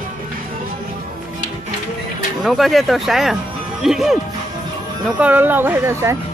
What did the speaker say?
Nó có thể tôi sai à? Nó có lo có thể tôi sai.